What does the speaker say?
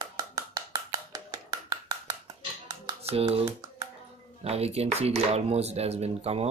So now we can see the almost has been come out.